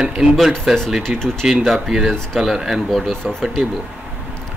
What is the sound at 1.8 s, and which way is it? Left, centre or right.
Speech, centre.